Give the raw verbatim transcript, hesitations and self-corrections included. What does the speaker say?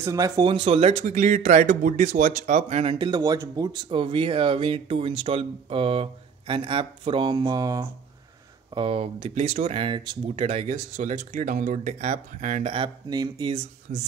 This is my phone, so let's quickly try to boot this watch up, and until the watch boots, uh, we, uh, we need to install uh, an app from uh, uh, the Play Store, and it's booted, I guess. So let's quickly download the app, and the app name is